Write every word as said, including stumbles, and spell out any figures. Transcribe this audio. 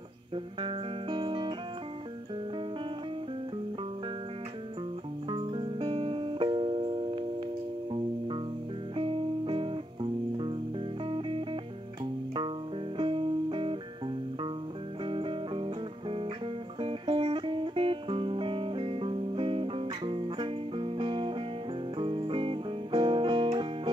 (no speech)